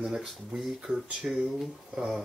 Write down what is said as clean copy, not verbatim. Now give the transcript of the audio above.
The next week or two.